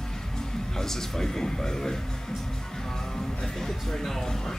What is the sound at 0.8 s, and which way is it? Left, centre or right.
Speech, centre.